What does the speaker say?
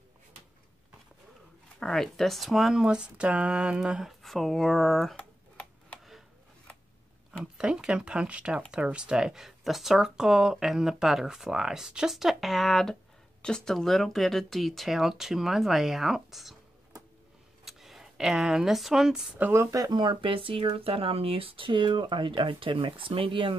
All right, this one was done for, I'm thinking Punched Out Thursday, the circle and the butterflies, just to add just a little bit of detail to my layouts. And this one's a little bit more busier than I'm used to. I did mixed media in